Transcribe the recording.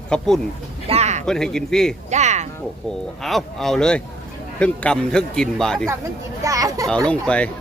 ข้าวปุ้น จ้า เพิ่นให้กินฟรี จ้า โอ้โห เอาเลย ทั้งกำทั้งกินบาดนี้ กำมันกินจ้า เอาลงไป